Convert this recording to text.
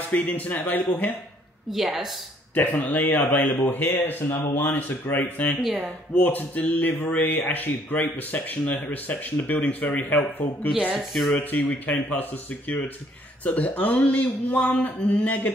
Speed internet available here? Yes. Definitely available here. It's another one. It's a great thing. Yeah. Water delivery, actually great reception. The building's very helpful. Good security. We came past the security. So the only one negative.